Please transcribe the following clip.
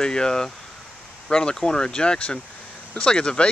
Right on the corner of Jackson. Looks like it's a vacant.